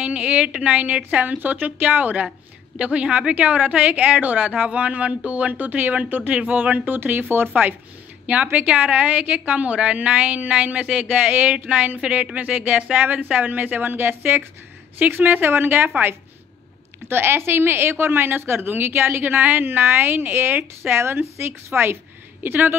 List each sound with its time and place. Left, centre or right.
0.0 s a woman's voice: right
2.8 s a woman's voice: right
8.3 s a woman's voice: right
12.9 s a woman's voice: right
17.1 s a woman's voice: right
21.0 s a woman's voice: right
22.4 s a woman's voice: right